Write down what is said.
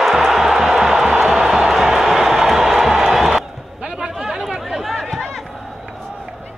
Dale, Marco, dale, Marco.